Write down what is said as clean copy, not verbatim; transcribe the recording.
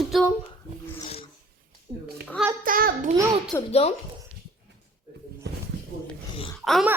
Oturdum. Hatta buna oturdum. Ama.